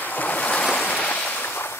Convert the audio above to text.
(no speech)